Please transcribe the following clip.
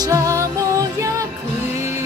Моя.